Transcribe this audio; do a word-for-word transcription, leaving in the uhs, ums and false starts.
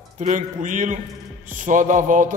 Tranquilo, só dá a volta.